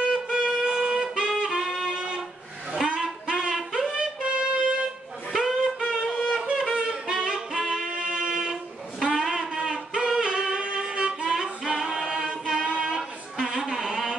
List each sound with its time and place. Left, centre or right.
0.1 s music: centre
2.7 s a sound: centre
3.7 s music: right
5.3 s wind instrument: centre
5.8 s wind instrument: right
6.4 s saxophone: centre
7.9 s a sound: right
9.0 s music: centre
11.3 s a capella: centre